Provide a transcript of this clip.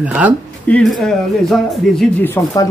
نعم. Les éditions.